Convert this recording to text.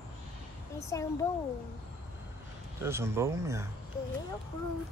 Dat is een boom. Dat is een boom, ja. Heel groot.